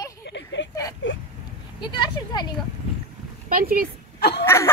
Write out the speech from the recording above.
किती वर्ष झाली ग? 25.